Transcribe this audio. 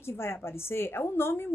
Que vai aparecer é um nome.